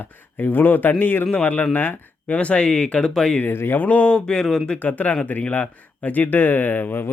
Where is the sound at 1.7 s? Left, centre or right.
Left.